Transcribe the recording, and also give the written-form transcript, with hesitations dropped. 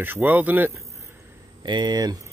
Welding it, and